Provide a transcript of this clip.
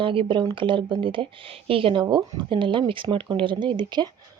Brown ಕಲರ್ಗೆ ಬಂದಿದೆ. ಈಗ ನಾವು ಅದನ್ನೆಲ್ಲ ಮಿಕ್ಸ್ ಮಾಡ್ಕೊಂಡಿರೋದನ್ನ ಇದಕ್ಕೆ.